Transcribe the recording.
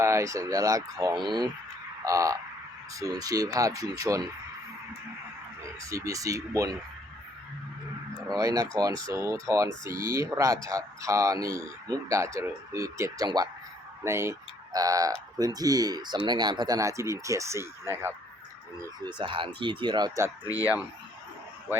ายสัญลักษณ์ของ ศูนย์ชีวภาพชุมชน CBC อุบล ร้อยนครโสธรศรีราชธานี มุกดาเจริญคือ 7 จังหวัดใน พื้นที่สำนักงานพัฒนาที่ดินเขต 4 นะครับ นี่คือสถานที่ที่เราจัดเตรียม ไว้